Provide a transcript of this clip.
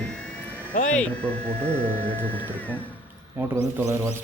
Centre power போட்டு எடுத்து கொடுத்துருக்கோம். மோட்ரு வந்து 900 வாட்ஸ்.